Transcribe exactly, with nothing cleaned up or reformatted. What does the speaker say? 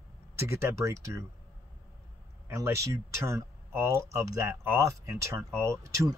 to get that breakthrough unless you turn all of that off and turn all tune